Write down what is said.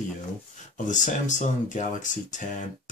Video of the Samsung Galaxy Tab.